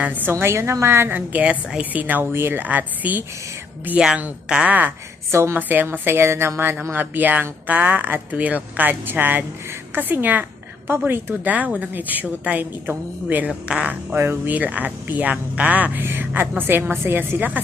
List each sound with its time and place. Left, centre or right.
0.0 s a woman's voice: right
1.4 s speech: centre
3.9 s a woman's voice: centre
5.3 s a woman's voice: right
5.5 s a woman's voice: right
14.2 s speech: right